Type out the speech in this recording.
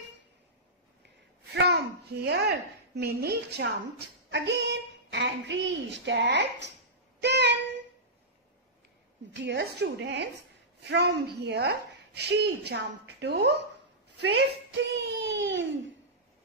From here, Mini jumped again and reached at 10. Dear students, from here she jumped to 15.